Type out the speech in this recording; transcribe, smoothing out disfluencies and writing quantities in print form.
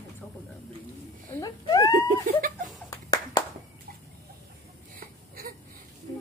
Sa pag-abri. Ano?